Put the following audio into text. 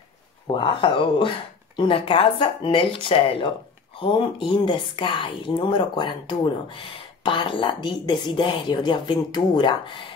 Wow! Una casa nel cielo. Home in the Sky, il numero 41. Parla di desiderio, di avventura.